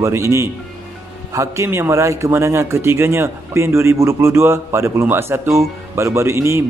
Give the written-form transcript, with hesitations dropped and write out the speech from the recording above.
Baru ini. Hakim yang meraih kemenangan ketiganya PIN 2022 pada perlumbaan 1 baru-baru ini.